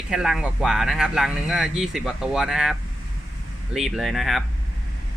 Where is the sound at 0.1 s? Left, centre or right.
Centre.